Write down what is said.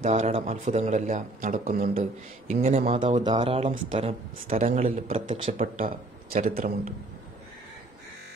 ധാരാളം അത്ഭുതങ്ങളെല്ലാം നടക്കുന്നുണ്ട്. ഇങ്ങനെ മാതാവ് ധാരാളം സ്ഥലങ്ങളിൽ പ്രത്യക്ഷപ്പെട്ട ചരിത്രമുണ്ട്.